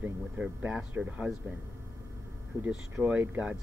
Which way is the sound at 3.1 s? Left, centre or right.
Centre.